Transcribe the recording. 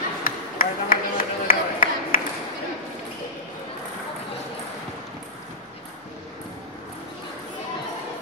Давай, давай, давай, давай, давай.